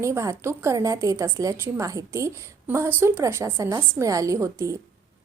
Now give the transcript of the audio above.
वाहतूक करण्यात येत असल्याची माहिती महसूल प्रशासनास मिळाली होती.